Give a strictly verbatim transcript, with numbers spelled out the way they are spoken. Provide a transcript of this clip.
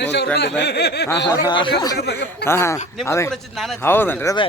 ಹಾಂ ಹಾಂ ಹಾಂ ಹಾಂ ಅದೇ ಹೌದನ್ರಿ ಅದೇ.